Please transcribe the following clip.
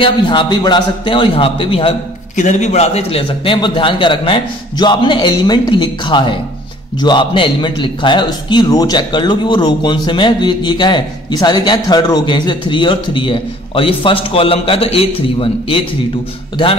आप यहाँ पे भी बढ़ा सकते हैं और यहाँ पे भी, यहाँ किधर भी बढ़ाते चले सकते हैं। बस ध्यान क्या रखना है, जो आपने एलिमेंट लिखा है, उसकी रो चेक कर लो कि वो रो कौन से में है। तो ये क्या है, ये सारे क्या है, थर्ड रो के हैं, इसलिए 3 और 3 है, और ये फर्स्ट कॉलम का है तो A31 A32। तो ध्यान।